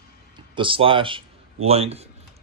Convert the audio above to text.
The slash length.